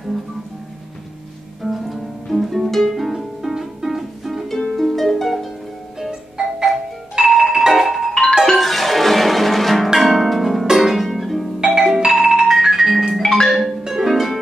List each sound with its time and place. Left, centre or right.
1.6 s music: centre
4.5 s harp: centre
5.9 s music: centre
7.6 s marimba: centre
8.1 s music: centre
8.5 s music: centre
9.9 s harp: centre
12.1 s music: centre
13.2 s marimba: centre
13.5 s marimba: centre
13.8 s music: centre
14.1 s harp: centre